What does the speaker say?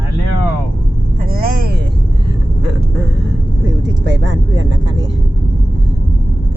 Hello. ฮัลโหล วิวที่จะไปบ้านเพื่อนนะคะเนี่ย。